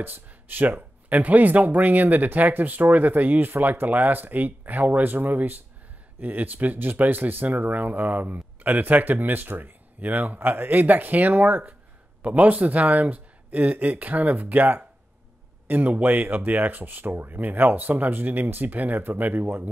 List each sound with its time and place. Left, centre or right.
0.0 s speech: right
12.2 s speech: right